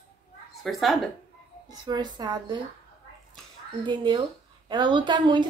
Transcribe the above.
Esforçada? Esforçada. Entendeu? Ela luta muito.